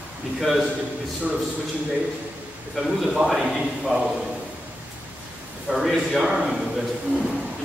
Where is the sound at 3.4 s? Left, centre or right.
Centre.